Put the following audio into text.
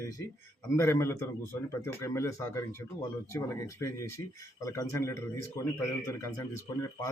చేసి అందరు ఎమ్మెల్యేతో కూర్చొని ప్రతి ఒక్క ఎమ్మెల్యే సహకరించారు. వాళ్ళు వచ్చి వాళ్ళకి ఎక్స్ప్లెయిన్ చేసి వాళ్ళ కన్సర్న్ లెటర్ తీసుకొని ప్రజలతో కన్సర్న్ తీసుకొని.